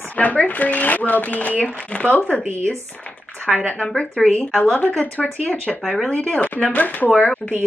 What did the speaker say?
Number 3 will be both of these, tied at number 3. I love a good tortilla chip, I really do. Number 4, the